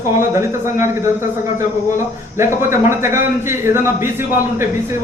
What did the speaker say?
దళిత సంఘానికి దళిత సంఘానికి చెప్పుకోవాలా, లేకపోతే మన తెగ నుంచి ఏదైనా బీసీ వాళ్ళు ఉంటే బీసీ.